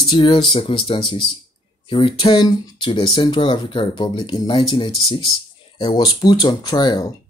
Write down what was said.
Mysterious circumstances, he returned to the Central African Republic in 1986 and was put on trial.